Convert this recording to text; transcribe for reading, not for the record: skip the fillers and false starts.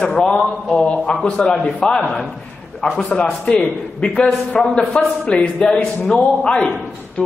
Wrong or akusala defilement, akusala state, because from the first place there is no I to